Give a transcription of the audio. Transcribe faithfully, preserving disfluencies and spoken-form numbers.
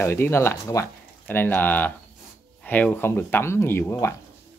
Thời tiết nó lạnh các bạn, cho nên là heo không được tắm nhiều các bạn.